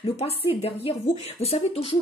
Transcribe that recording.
Le passé derrière vous, vous savez toujours.